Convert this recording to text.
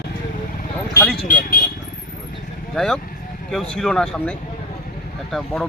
তখন খালি ছিল আর কি রাস্তা। যাই হোক, কেউ ছিল না সামনে, একটা বড়।